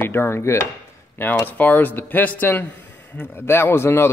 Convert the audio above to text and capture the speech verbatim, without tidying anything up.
Darn good. Now, as far as the piston, that was another